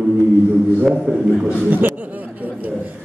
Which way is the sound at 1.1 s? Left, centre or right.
Centre.